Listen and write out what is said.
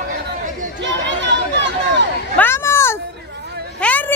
¡Vamos! ¡Henry!